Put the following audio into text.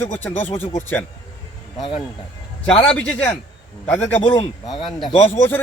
করছেন, 10 বছর করছেন, বাগানটা চারা বেচেছেন, তাদেরকে বলুন বাগান 10 বছরে।